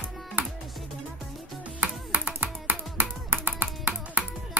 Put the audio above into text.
ないふりしてまた一人。